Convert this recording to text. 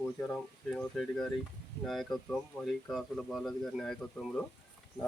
పోచారం శ్రీనివాసరెడ్డి గారి నాయకత్వం మరియు కాసుల బాలాజీ గారి నాయకత్వంలో.